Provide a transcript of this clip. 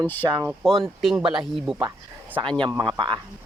Siyang konting balahibo pa sa kanyang mga paa.